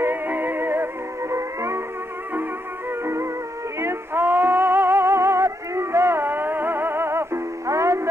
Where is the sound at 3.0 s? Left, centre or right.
Right.